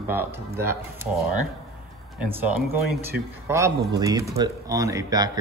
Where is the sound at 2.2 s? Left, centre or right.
Centre.